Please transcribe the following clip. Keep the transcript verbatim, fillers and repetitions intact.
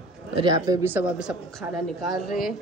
और यहाँ पे भी सब अभी सब खाना निकाल रहे हैं।